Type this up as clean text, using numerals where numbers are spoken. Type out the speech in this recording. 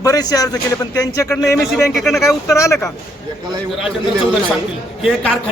बरेचसे अर्ज केले, पण त्यांच्याकडनं MSC बँकेकडनं काय उत्तर आलं का? राजेंद्र चौधरी सांगतील हे कारखाना.